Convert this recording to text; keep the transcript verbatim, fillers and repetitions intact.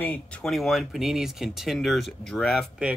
twenty twenty-one Panini's Contenders Draft Pick.